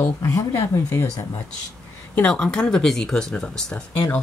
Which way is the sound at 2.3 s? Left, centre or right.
Centre.